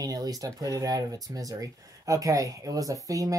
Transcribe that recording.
At least I put it out of its misery. Okay, it was a female.